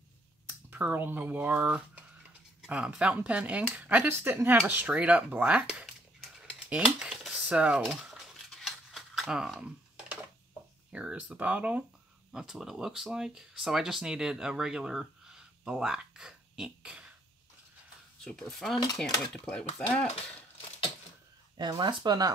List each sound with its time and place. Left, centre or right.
0.5 s speech: right
2.9 s speech: centre
6.3 s typing: centre
10.9 s speech: centre
12.3 s speech: centre
18.2 s speech: centre
21.5 s speech: right